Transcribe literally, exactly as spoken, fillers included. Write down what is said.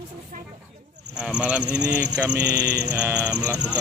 Malam ini kami melakukan